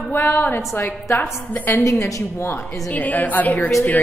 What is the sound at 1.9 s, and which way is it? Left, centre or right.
Speech, left.